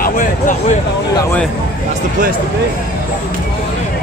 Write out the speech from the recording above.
That way, that way, that way. That's the place to be.